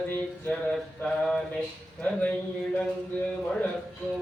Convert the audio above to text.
சரத்தானே கரை இலங்கு மலர்க்கும்.